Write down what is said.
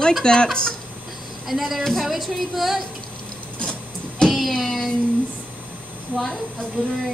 Like that. Another poetry book and a lot of literary.